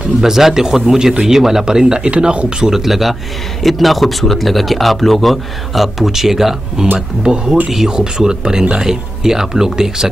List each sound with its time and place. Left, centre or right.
0.2 s speech: centre; by 2.4 s right
2.6 s a man's voice: centre
7.3 s speech: right